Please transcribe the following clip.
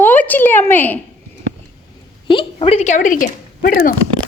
പോവച്ചില്ലേ അമ്മേ? അവിടെ ഇരിക്കുക, അവിടെ ഇരിക്കുക, ഇവിടെ ഇരുന്നോ.